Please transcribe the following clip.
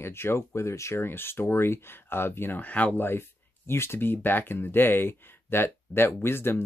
A joke, whether it's sharing a story of, you know, how life used to be back in the day, that wisdom.